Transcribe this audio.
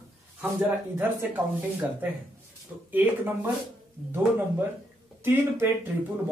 हम जरा इधर से काउंटिंग करते हैं तो 1 number, 2 number, 3 पे ट्रिपल।